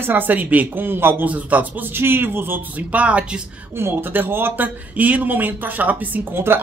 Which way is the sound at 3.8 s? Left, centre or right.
Right.